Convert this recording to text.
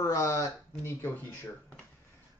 Nico Hischier.